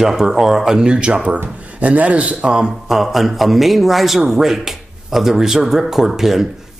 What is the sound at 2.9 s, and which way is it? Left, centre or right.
A man's voice, centre.